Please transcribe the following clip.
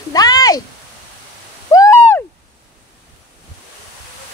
Day! Woo!